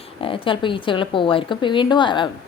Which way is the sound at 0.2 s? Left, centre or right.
Left.